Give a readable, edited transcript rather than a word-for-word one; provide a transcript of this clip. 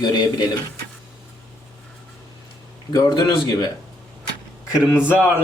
Görebilelim. Gördüğünüz gibi kırmızı ağırlıklı.